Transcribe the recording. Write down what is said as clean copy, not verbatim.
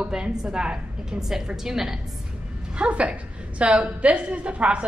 Open so that it can sit for 2 minutes. Perfect. So this is the process.